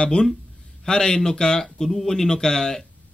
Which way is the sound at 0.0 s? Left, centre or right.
Left.